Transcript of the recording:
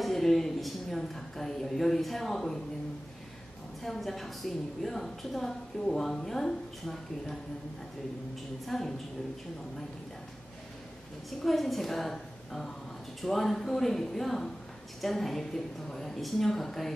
를 20년 가까이 열렬히 사용하고 있는 사용자 박수인이고요. 초등학교 5학년, 중학교 1학년 아들 윤준상, 윤준교를 키우는 엄마입니다. 네, 싱크와이즈는 제가 아주 좋아하는 프로그램이고요. 직장 다닐 때부터 거의 한 20년 가까이